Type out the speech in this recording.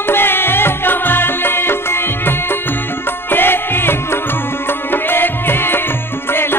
में कमल सिंह, एक गुरु एक चेला।